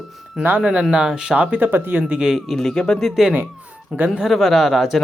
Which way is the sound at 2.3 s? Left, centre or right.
Centre.